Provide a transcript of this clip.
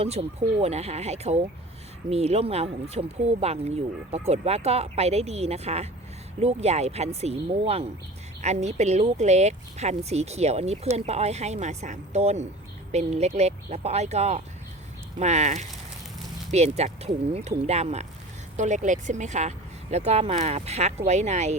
นชมพู่นะคะ ให้เขา มีร่มเงาของชมพู่บังอยู่ ปรากฏว่าก็ไปได้ดีนะคะ ลูกใหญ่พันธุ์สีม่วง อันนี้เป็นลูกเล็กพันธุ์สีเขียว อันนี้เพื่อนป้าอ้อยให้มา3ต้น เป็นเล็กๆ แล้วป้าอ้อยก็ มา เปลี่ยนจากถุงดำอะต้นเล็กๆใช่ไหมคะ แล้วก็มาพักไว้ใน